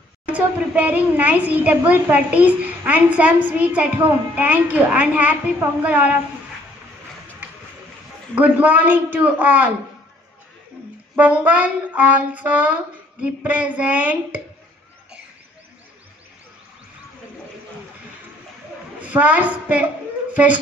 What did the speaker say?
Also preparing nice eatable patties and some sweets at home. Thank you and happy Pongal all of you. Good morning to all. Pongal also represent first.